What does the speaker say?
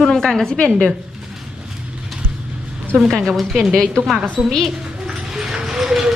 ซุ่มนำกันก็สิเป็นเด้อ ซุ่มนำกันก็บ่สิเป็นเด้อ อีตุ๊กมาก็ซุ่มอีก